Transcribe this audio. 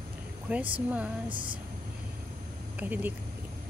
Christmas. Kahit hindi.